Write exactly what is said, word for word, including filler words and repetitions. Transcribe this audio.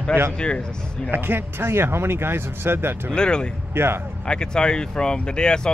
Yeah. Fast and Furious, you know. I can't tell you how many guys have said that to me. Literally. Yeah. I could tell you from the day I saw